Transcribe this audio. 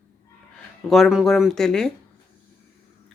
গরম গরম তেলে।